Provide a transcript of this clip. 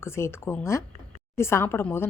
சேர்த்துக்கோங்க. இது சாப்பிடும்போது.